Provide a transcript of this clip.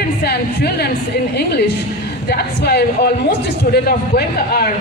And children in English. That's why almost students of Goenka are